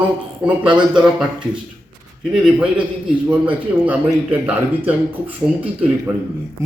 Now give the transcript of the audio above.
কোনো ক্লাবের দ্বারা পারচেসড। তিনি রেফারিরা কিন্তু ইস্টবেঙ্গল ম্যাচে এবং আমরা এটা ডার্বিতে আমি খুব শঙ্কিত রেফারি নিয়ে।